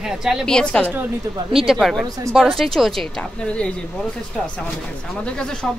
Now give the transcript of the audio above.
হ্যাঁ, চাইলে PS colour নিতে পারবেন। বড় সাইজ হচ্ছে এটা। আপনারা এই যে বড় সাইজটা আছে আমাদের কাছে সব।